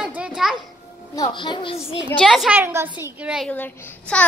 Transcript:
Do tag? No, hide and go seek. Just hide and go seek regular. So.